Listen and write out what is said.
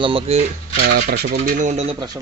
നമുക്ക് പ്രഷർ പമ്പിൽ നിന്ന് കൊണ്ടുവന്ന് പ്രഷർ.